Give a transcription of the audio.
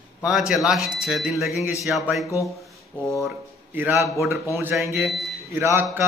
5 या लास्ट 6 दिन लगेंगे शिहाब भाई को और इराक बॉर्डर पहुंच जाएंगे। इराक का।